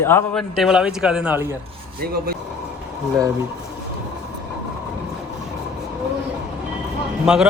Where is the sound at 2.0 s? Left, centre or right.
Right.